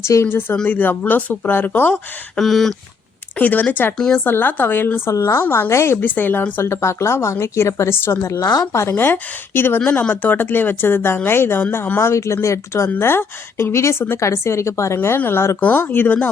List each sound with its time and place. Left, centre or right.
0.0 s speech: left
0.7 s speech: left
2.3 s a sound: centre
3.3 s speech: left
3.9 s speech: centre
4.2 s speech: left
6.0 s speech: left
8.2 s a woman's voice: left
8.9 s speech: left
14.9 s speech: left